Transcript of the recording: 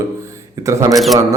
ഇത്ര സമയത്ത് വന്ന.